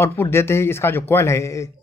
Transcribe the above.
Output देते ही इसका जो कॉइल है।